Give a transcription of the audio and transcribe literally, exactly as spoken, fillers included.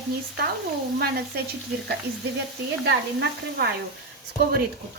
Ставлю, у мене це четвірка із дев'яти. Далі накриваю сковорідку.